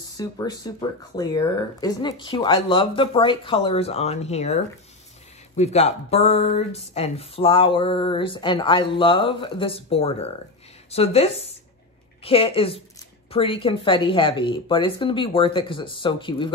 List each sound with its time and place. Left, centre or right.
0.2 s speech: centre
5.6 s speech: left